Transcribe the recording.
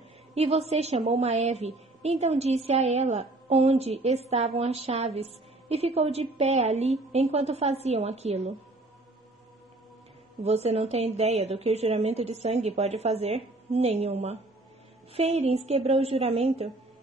E você chamou Maeve, então disse a ela onde estavam as chaves e ficou de pé ali enquanto faziam aquilo. Você não tem ideia do que o juramento de sangue pode fazer? Nenhuma. Feirins quebrou o juramento.